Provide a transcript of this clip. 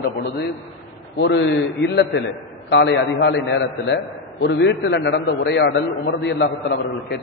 பொழுது ஒரு இல்லத்தில் காலை அதிகாலை நேரத்தில் ஒரு வீட்டில் நடந்த உரையாடல் உமர் ரலியல்லாஹு தஆலா அவர்கள்.